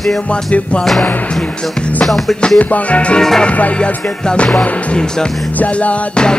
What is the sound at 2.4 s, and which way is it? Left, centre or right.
Music, left.